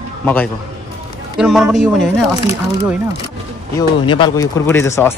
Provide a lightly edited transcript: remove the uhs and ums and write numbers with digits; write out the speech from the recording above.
मकैको। तेरो मन पनि यो पनि होइन, अस्ति खाएको यो होइन, यो नेपालको यो कुरकुरे जस्तो। अस्ति।